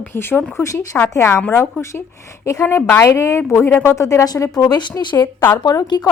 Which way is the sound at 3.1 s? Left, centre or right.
Left.